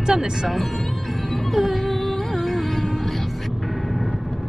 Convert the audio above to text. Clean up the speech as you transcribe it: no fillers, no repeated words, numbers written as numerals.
Done this song.